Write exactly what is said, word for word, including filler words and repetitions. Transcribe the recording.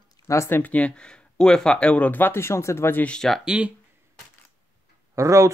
Następnie UEFA Euro dwa tysiące dwadzieścia i Road.